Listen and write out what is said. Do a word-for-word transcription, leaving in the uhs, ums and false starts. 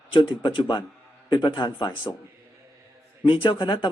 จนถึงปัจจุบันเป็นประธานฝ่ายสงฆ์ มีเจ้าคณะตำ